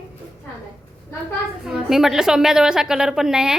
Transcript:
खूप छान आहे. लावून पहा असं समोर. मी म्हटलं सौम्याजवळ असा कलर पण नाही आहे.